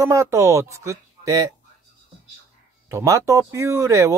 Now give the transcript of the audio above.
トマトを作ってトマトピューレを。